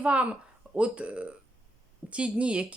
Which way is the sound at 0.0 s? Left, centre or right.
Right.